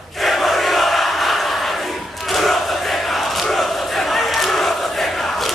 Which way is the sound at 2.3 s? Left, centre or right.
Centre.